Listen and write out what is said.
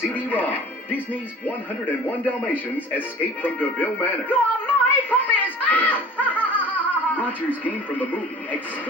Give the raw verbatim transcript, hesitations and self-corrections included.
C D ROM, Disney's one hundred and one Dalmatians Escape from DeVille Manor. You are my puppies! Ah! Roger's game from the movie.